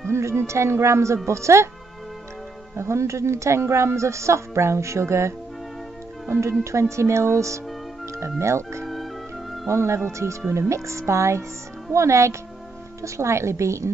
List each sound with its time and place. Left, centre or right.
0.0 s a woman's voice: right
2.7 s a woman's voice: right
6.6 s a woman's voice: right
8.4 s a woman's voice: right
8.8 s music: centre
9.7 s a woman's voice: right